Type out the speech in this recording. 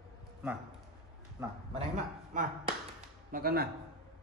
Ma, Ma, mana Ma, Ma, makan Ma.